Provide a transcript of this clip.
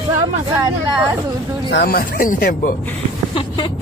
Sama saja, Bo.